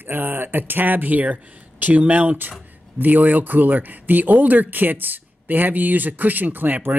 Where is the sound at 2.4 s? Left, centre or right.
Right.